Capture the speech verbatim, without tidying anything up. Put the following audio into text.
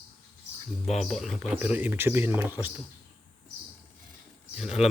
Baba lang pala, pero ibig sabihin malakas to. Yan, alam.